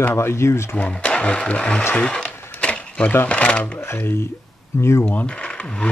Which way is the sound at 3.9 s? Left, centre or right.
Left.